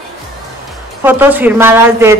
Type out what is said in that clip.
Fotos firmadas de